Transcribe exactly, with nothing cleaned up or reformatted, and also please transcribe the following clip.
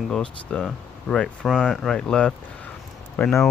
Goes to the right front, right left. Right now.